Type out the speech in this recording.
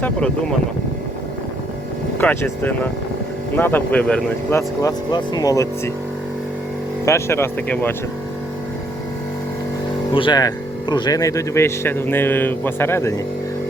Все продумано. Качественно. Надо б вивернути. Клас, клас, клас, молодці. Перший раз таке бачу. Уже пружини йдуть вище, вони посередині.